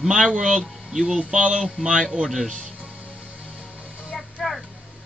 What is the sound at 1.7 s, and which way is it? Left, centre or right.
Speech, centre.